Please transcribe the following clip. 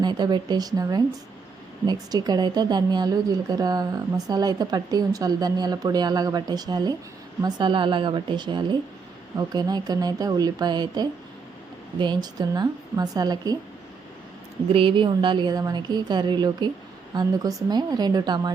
అయితే పెట్టేసిన friends. Next ఇక్కడైతే ధనియాలు జీలకర్ర మసాలా అయితే పట్టి ఉంచాలి. ధనియాల పొడి అలాగ పట్టేసేయాలి, మసాలా అలాగ పట్టేసేయాలి, ఓకేనా. ఇక్కడనైతే ఉల్లిపాయ అయితే వేయించుతున్నా మసాలాకి. గ్రేవీ ఉండాలి కదా మనకి కర్రీలోకి, అందుకోసమే 2 టమాటా.